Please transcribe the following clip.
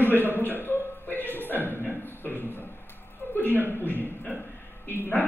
Zdążyłeś na pociąg, to pojedziesz następnym, nie? Co to różnica? To godzinę później, nie? I nagle